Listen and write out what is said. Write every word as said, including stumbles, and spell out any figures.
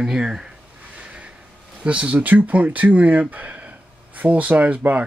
In here. This is a two point two amp full-size box.